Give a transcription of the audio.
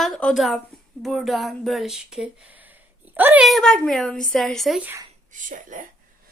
Odam buradan böyle şekil. Oraya bakmayalım istersek. Şöyle.